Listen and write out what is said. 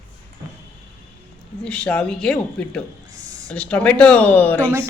ಇದು ಶಾವಿಗೆ ಉಪ್ಪಿಟ್ಟು, ಅದು ಟೊಮೆಟೊ. ಟೊಮೆಟೊ.